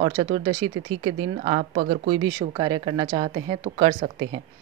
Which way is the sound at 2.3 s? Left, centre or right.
Centre.